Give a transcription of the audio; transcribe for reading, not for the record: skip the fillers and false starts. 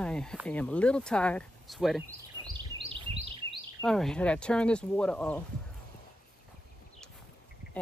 I am a little tired, sweating. All right, I got to turn this water off.